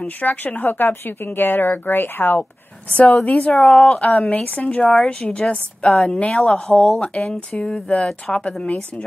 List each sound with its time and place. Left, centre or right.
0.0 s speech: left
2.9 s a woman's voice: left
3.5 s speech: centre
4.3 s a woman's voice: left